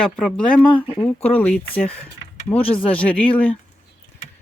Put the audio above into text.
Проблема у кролицях. Може, зажиріли.